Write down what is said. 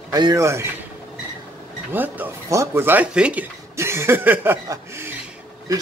And you're like, what the fuck was I thinking? You're